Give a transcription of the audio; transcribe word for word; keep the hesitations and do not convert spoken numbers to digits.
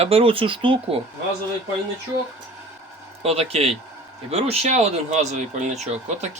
Я беру цю штуку, газовий пальничок, отакий. І беру ще один газовий пальничок, отакий.